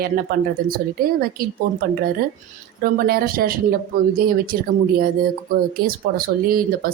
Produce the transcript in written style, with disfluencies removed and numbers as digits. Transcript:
என்ன பண்ணுறதுன்னு சொல்லிட்டு வக்கீல் ஃபோன் பண்ணுறாரு. ரொம்ப நேரம் ஸ்டேஷனில் இப்போ விஜயை வச்சிருக்க முடியாது, கேஸ் போட சொல்லி இந்த.